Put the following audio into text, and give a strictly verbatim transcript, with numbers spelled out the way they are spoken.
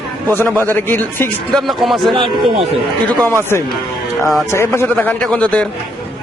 পঁচানব্বই হাজারে কি ফিক্সড দাম না কম আছে? না, একটু কম আছে। একটু কম আছে। আচ্ছা, এর পাশে দেখান, এটা কোন জাতের?